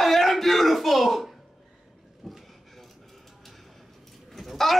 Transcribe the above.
I am beautiful! I